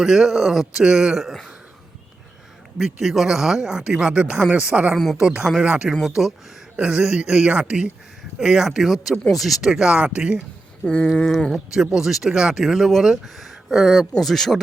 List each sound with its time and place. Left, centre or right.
0.0 s speech: centre
2.7 s speech: centre; by 4.9 s right
5.2 s speech: centre
5.9 s speech: centre
10.8 s a sound: centre
11.3 s speech: centre
11.5 s speech: centre